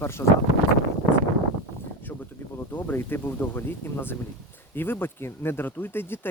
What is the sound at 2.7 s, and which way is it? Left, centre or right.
Speech, left.